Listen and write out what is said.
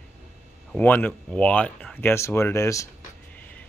1 watt, I guess is what it is.